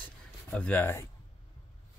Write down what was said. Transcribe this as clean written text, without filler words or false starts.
Of the